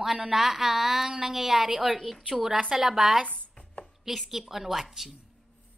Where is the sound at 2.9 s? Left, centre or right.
Centre.